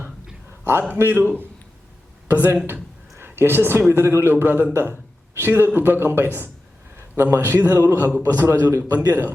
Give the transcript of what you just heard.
ಆತ್ಮೀಯರು, ಪ್ರೆಸೆಂಟ್ ಯಶಸ್ವಿ ವಿತರಕರಲ್ಲಿ ಒಬ್ಬರಾದಂಥ ಶ್ರೀಧರ್ ಕೃಪಾ ಕಂಬೈನ್ಸ್, ನಮ್ಮ ಶ್ರೀಧರ್ ಅವರು ಹಾಗೂ ಬಸವರಾಜ್ ಅವರು ಬಂದ್ಯಾರ.